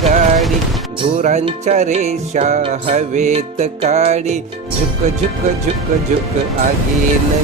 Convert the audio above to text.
गाडी, धुरांच्या रेषा हवेत काडी, झुक झुक झुक झुक आगीन.